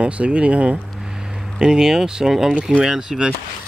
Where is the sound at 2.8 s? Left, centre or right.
Centre.